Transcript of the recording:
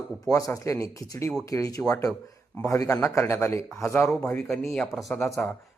उपवास असल्याने खिचडी व केळीची वाटप भाविकांना करण्यात आले. हजारो भाविकांनी या प्रसादाचा.